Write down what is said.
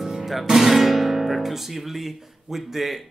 Guitar percussively with the